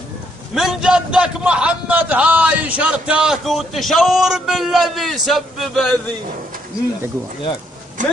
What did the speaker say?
من جدك محمد هاي شرتاك وتشور بالذي سبب اذي.